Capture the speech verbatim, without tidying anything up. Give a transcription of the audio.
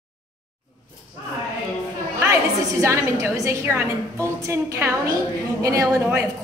Hi, this is Susana Mendoza here. I'm in Fulton County in Illinois, of